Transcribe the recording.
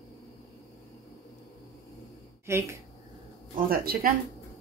Take all that chicken.